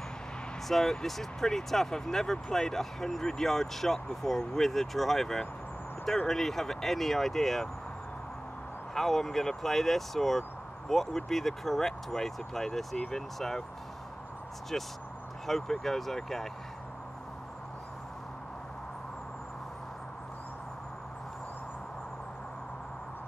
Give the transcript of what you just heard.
So this is pretty tough. I've never played a 100-yard shot before with a driver. I don't really have any idea how I'm going to play this or what would be the correct way to play this even, so let's just hope it goes okay.